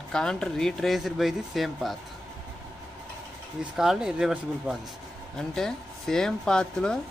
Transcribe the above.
Can't retraced by the same path is called irreversible process. అంటే same పాత్లో.